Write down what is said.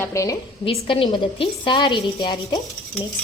આપણે એને વિસ્કરની મદદથી સારી રીતે આ રીતે મિક્સ.